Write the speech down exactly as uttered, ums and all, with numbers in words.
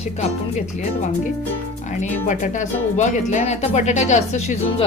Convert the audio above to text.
अशी कापून घेतली आहेत वांगी आणि बटाटा असा उभा घेतला आहे, नाही तर बटाटा जास्त शिजून जातो.